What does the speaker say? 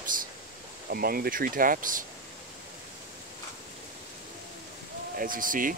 Among the treetops, as you see.